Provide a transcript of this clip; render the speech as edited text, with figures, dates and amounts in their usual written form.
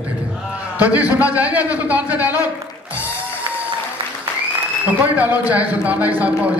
तो जी सुनना चाहेंगे सुल्तान से डायलॉग? तो कोई डायलॉग चाहे सुल्तान राही साहब का हो।